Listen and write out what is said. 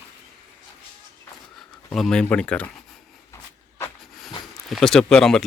നമ്മളെ മെയിൻ പണിക്കാരൻ. ഇപ്പോൾ സ്റ്റെപ്പ് കയറാൻ പറ്റില്ല.